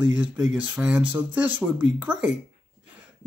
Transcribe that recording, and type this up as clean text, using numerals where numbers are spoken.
His biggest fan, so this would be great.